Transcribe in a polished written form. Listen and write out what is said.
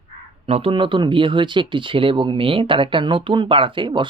নতুন নতুন বিয়ে হয়েছে একটি ছেলে এবং মেয়ে, তার একটা নতুন পাড়াতে।